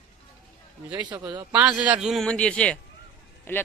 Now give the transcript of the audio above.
તમે જોઈ શકો છો, 5000 જૂનું મંદિર છે. એટલે.